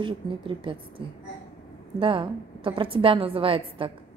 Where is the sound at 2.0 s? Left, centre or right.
Centre.